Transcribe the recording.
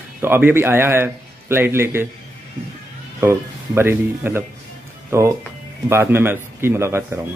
तो अभी अभी आया है फ्लाइट लेके, तो बरेली मतलब, तो बाद में मैं उसकी मुलाकात कराऊंगा।